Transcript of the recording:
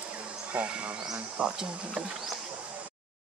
ផងដល់អញ។ បកជើងទៅ។